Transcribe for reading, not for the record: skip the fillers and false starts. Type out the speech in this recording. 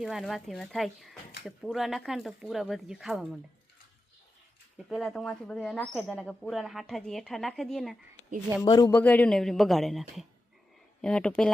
વાથીમાં થાય કે પૂરા નાખા ને તો પૂરા બધી ખાવા માંડે. એ પહેલાં તો માંથી બધું નાખી દે ને કે પૂરાના હાઠા જે હેઠા નાખી દઈએ ને, એ જ્યાં બરું બગાડ્યું ને એ બગાડે નાખે. એવા તો પહેલાં.